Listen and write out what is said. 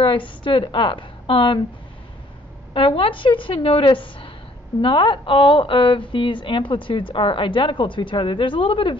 I stood up. I want you to notice not all of these amplitudes are identical to each other. There's a little bit of